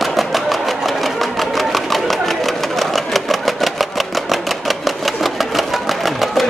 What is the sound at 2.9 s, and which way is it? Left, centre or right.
Engine, centre.